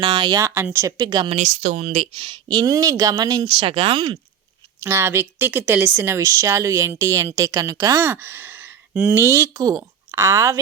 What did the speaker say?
ఉన్నాయా అని చెప్పి గమనిస్తూ ఉంది. ఇన్ని గమనించగా ఆ వ్యక్తికి తెలిసిన విషయాలు ఏంటి అంటే కనుక, నీకు ఆ.